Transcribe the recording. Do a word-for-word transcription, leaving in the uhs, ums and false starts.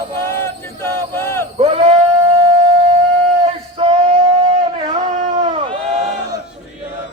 بولے سو نہال۔